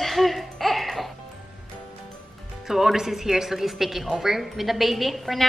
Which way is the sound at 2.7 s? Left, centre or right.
Centre.